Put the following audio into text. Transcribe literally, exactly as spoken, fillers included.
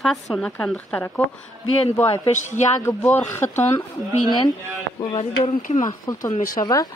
Фасонакан, духтарако, биен бо ай пеш як бор хитон бинен, боварӣ дорум, ки маъқултон мешава.